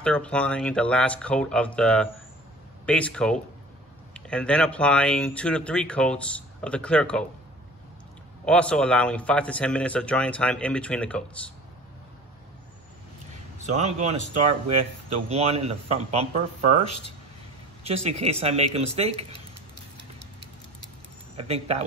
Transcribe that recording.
After applying the last coat of the base coat, and then applying 2 to 3 coats of the clear coat, also allowing 5 to 10 minutes of drying time in between the coats. So I'm going to start with the one in the front bumper first, just in case I make a mistake. I think that